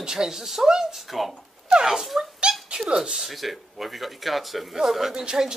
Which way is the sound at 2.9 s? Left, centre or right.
Right.